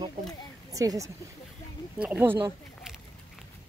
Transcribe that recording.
Sí. No, pues no.